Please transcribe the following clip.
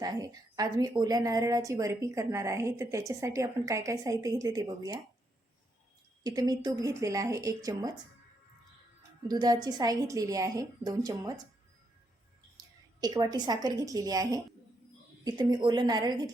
आहे. आज मी ओल्या नारळाची बर्फी करणार आहे, तर त्याच्यासाठी आपण काय काय साहित्य घेतले ते बघूया. इथं मी तूप घेतलेलं आहे 1 चम्मच, दुधाची साय घेतलेली आहे 2 चम्मच, 1 वाटी साखर घेतलेली आहे. इथं मी ओलं नारळ घेतलं.